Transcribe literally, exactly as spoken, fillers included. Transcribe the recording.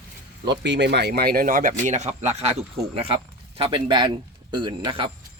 รถปีใหม่ๆ ไมล์น้อยๆ แบบนี้นะครับ ราคาถูกๆนะครับ ถ้าเป็นแบรนด์อื่นนะครับ